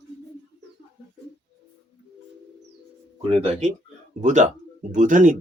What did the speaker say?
ಕೊನೆಯದಾಗಿ ಬುಧ. ಬುಧನಿದ್ದ.